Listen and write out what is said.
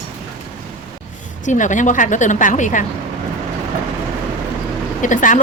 ชิมแล้วก็ยังบ่คัก เดี๋ยวเติมน้ำตาลลงไปอีกค่ะ เฮ็ดเป็นสาม